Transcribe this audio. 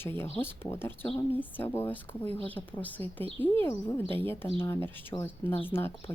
Що є господар цього місця, обов'язково його запросити, і ви вдаєте намір, що на знак.